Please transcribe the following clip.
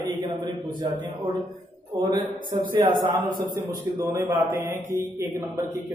एक नंबर में पूछ जाते हैं। और सबसे आसान और सबसे मुश्किल दोनों ही बातें हैं कि एक नंबर के।